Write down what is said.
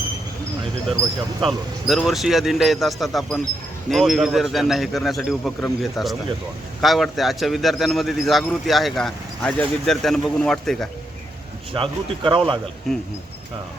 आणि ते दरवर्षी आम्ही चालू आहे. दरवर्षी या दिंड्या येत असतात, आपण नेहमी दरवर्षी. विद्यार्थ्यांना हे करण्यासाठी उपक्रम घेत असतात. उपक्रम घेतो आम्ही. काय वाटतंय, आजच्या विद्यार्थ्यांमध्ये ती जागृती आहे का? आज या विद्यार्थ्यांना बघून वाटतंय का? जागृती करावं लागेल. हम्म, हम्म. हां.